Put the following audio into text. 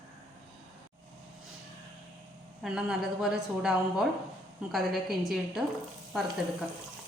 എണ്ണ നല്ലതുപോലെ ചൂടാവുമ്പോൾ നമുക്കതിലേക്ക് ഇഞ്ചിയിട്ട് വറുത്തെടുക്കാം.